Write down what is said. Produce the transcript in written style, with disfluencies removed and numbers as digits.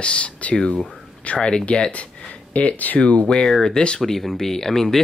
To try to get it to where this would even be. I mean,